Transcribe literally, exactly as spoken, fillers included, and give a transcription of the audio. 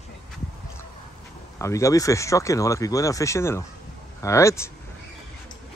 And we got to be fish truck, you know, like we going and fishing, you know. All right.